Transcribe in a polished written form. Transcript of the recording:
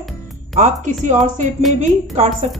आप किसी और शेप में भी काट सकते।